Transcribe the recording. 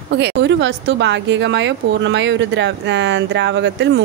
okay, ഒരു വസ്തു ഭാഗികമായോ പൂർണ്ണമായോ ഒരു ദ്രാവകത്തിൽ